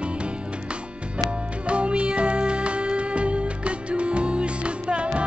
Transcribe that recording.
Vaut mieux que tout se passe.